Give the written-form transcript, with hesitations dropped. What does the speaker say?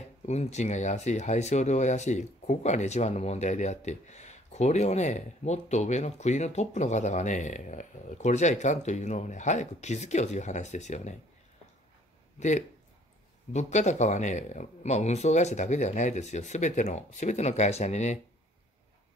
運賃が安い、配送料が安い、ここがね、一番の問題であって、これをね、もっと上の国のトップの方がね、これじゃいかんというのをね、早く気づけよという話ですよね。で、物価高はね、まあ運送会社だけではないですよ。すべての会社にね、